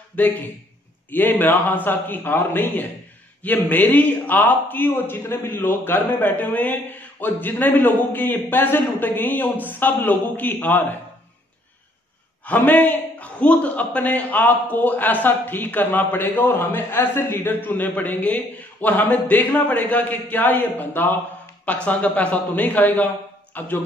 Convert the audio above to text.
देखें, ये इमरान खान साहब की हार नहीं है, ये मेरी, आपकी और जितने भी लोग घर में बैठे हुए हैं और जितने भी लोगों के ये पैसे लूटे गए हैं, ये उन सब लोगों की हार है। हमें खुद अपने आप को ऐसा ठीक करना पड़ेगा और हमें ऐसे लीडर चुनने पड़ेंगे और हमें देखना पड़ेगा कि क्या ये बंदा पाकिस्तान का पैसा तो नहीं खाएगा। अब जो।